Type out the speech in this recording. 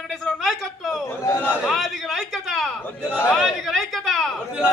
వెంకటేశ్వరరావు నాయకత్వం, మాదిగల ఐక్యత, మాదిగల ఐక్యత.